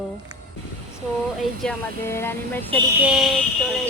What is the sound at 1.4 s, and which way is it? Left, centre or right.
Speech, centre.